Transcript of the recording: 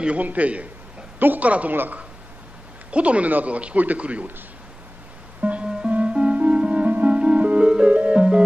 日本庭園、どこからともなく琴の音などが聞こえてくるようです。